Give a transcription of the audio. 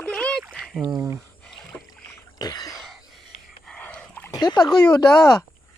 Diit. Te paguyuda.